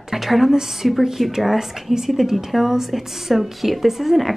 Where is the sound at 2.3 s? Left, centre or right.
Centre.